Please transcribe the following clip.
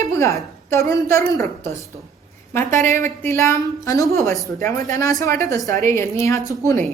बघा, तरुण तरुण रक्त असतो, म्हाताऱ्या व्यक्तीला अनुभव असतो, त्यामुळे त्यांना असं वाटत असतं, अरे यांनी हा चुकू नये.